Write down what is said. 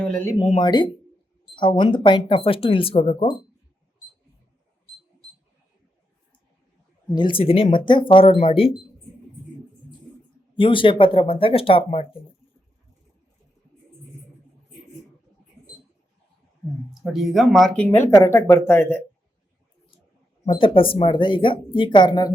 ಅಲ್ಲಿ ಮೂವ್ ಮಾಡಿ ಆ ಒಂದು ಪಾಯಿಂಟ್ನ ಫಸ್ಟು ನಿಲ್ಲಿಸ್ಕೋಬೇಕು. ನಿಲ್ಲಿಸಿದ್ದೀನಿ. ಮತ್ತೆ ಫಾರ್ವರ್ಡ್ ಮಾಡಿ ಯು ಶೇಪ್ ಹತ್ರ ಬಂದಾಗ ಸ್ಟಾಪ್ ಮಾಡ್ತೀನಿ. ನೋಡಿ, ಈಗ ಮಾರ್ಕಿಂಗ್ ಮೇಲೆ ಕರೆಕ್ಟಾಗಿ ಬರ್ತಾ ಇದೆ. ಮತ್ತೆ ಪ್ರೆಸ್ ಮಾಡಿದೆ. ಈಗ ಈ ಕಾರ್ನರ್.